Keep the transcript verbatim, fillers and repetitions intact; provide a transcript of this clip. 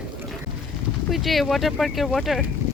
ওই যে ওয়াটার পার্কের ওয়াটার।